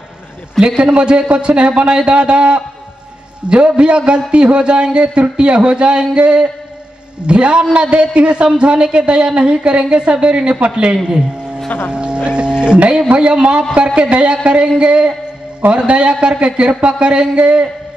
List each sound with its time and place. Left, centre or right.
0.6 s speech: right
11.9 s a sound: right
13.2 s speech: right